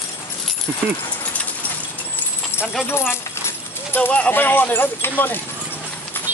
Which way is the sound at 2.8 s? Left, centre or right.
Left.